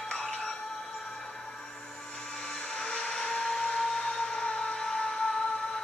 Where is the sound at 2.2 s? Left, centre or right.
Centre.